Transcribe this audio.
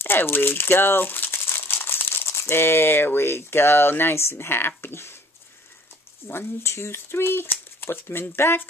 There we go. There we go. Nice and happy. 1, 2, 3. Put them in back.